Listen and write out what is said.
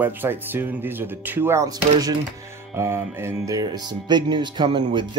Website soon. These are the 2-ounce version, and there is some big news coming with